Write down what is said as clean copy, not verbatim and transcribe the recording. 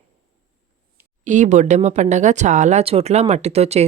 ఈ బొడ్డెమ్మ పండగ చాలా చోట్ల మట్టితో